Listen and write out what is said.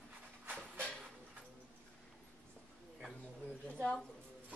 Animal. Giselle?